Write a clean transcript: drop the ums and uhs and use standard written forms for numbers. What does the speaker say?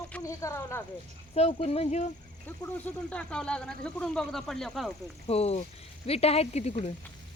चौकून हे करावं लागेल. चौकून म्हणजे? इकडून सुटून टाकावं लागणार, इकडून बघता पडल्यावर काय उपयोग? हो, विटा आहेत की तिकडून.